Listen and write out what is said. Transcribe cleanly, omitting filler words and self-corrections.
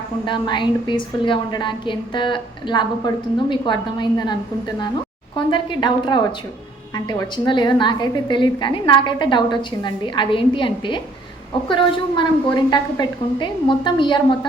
కాకుండా మైండ్ పీస్ఫుల్గా ఉండడానికి ఎంత లాభపడుతుందో మీకు అర్థమైందని అనుకుంటున్నాను. కొందరికి డౌట్ రావచ్చు, అంటే వచ్చిందో లేదో నాకైతే తెలియదు, కానీ నాకైతే డౌట్ వచ్చిందండి. అదేంటి అంటే, ఒక్కరోజు మనం గోరింటాకు పెట్టుకుంటే మొత్తం ఇయర్ మొత్తం.